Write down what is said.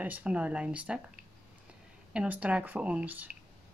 Is van daai lynstuk. En ons trek vir ons.